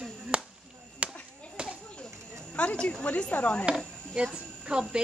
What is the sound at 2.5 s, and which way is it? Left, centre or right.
Speech, left.